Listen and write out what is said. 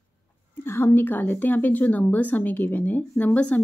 हम निकाल लेते हैं। यहाँ पे जो नंबर्स हमें गिवन है, नंबर्स हमें।